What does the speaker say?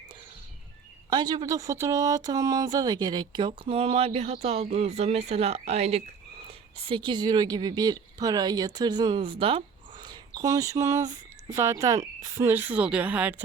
Ayrıca burada faturalı hat almanıza da gerek yok. Normal bir hat aldığınızda mesela aylık 8 euro gibi bir para yatırdığınızda konuşmanız zaten sınırsız oluyor her.